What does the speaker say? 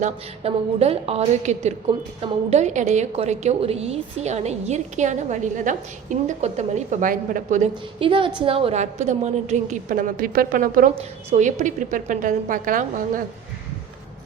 தான் நம்ம உடல் ஆரோக்கியத்திற்கும் நம்ம உடல் எடையை குறைக்க ஒரு ஈஸியான இயற்கையான வழியில் தான் இந்த கொத்தமல்லி இப்போ பயன்பட போகுது. இதை வச்சு தான் ஒரு அற்புதமான ட்ரிங்க் இப்போ நம்ம ப்ரிப்பேர் பண்ண போகிறோம். ஸோ எப்படி ப்ரிப்பேர் பண்ணுறதுன்னு பார்க்கலாம் வாங்க.